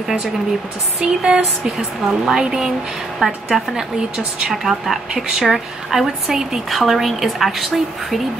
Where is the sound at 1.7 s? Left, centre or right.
Centre.